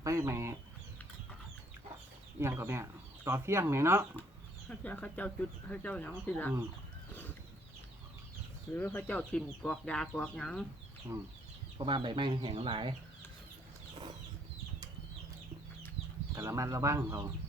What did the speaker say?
ไฟไหม้อิหยังก็แม่ต่อเฟียงแม่เนาะ เขาเจ้าจุดเขาเจ้าหยังสิละ อืม หรือเขาเจ้าทิมกอกยากอกหยัง อืมเพราะว่าใบไม้แห้งหลาย ก็ระมัดระวังเอา